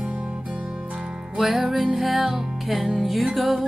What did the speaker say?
Where in hell can you go?